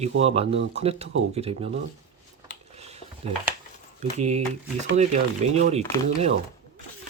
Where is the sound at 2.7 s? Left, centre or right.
Centre.